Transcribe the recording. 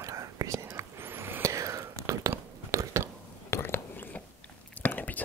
La cuisine. Tout le temps, tout le temps, tout le temps. La pizza.